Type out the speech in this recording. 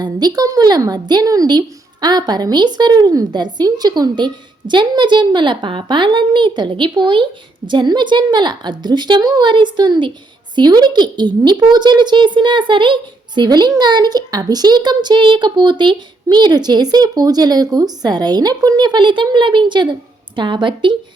నంది కొమ్ముల మధ్య నుండి ఆ పరమేశ్వరుడిని దర్శించుకుంటే జన్మజన్మల పాపాలన్నీ తొలగిపోయి జన్మజన్మల అదృష్టము వరిస్తుంది. శివుడికి ఎన్ని పూజలు చేసినా సరే శివలింగానికి అభిషేకం చేయకపోతే మీరు చేసే పూజలకు సరైన పుణ్య ఫలితం లభించదు. కాబట్టి.